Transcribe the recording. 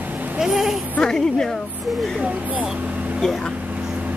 I know. Yeah.